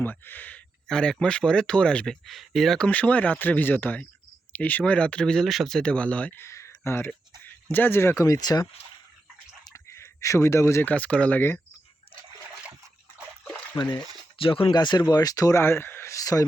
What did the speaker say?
আর এক মাস পরে থোর আসবে। এরকম সময় রাত্রে ভিজাতে হয়। এই সময় রাত্রে ভিজালে সবচাইতে ভালো হয়। আর যা যেরকম ইচ্ছা, সুবিধা বুঝে কাজ করা লাগে। মানে যখন গাছের বয়স থোর আর 6।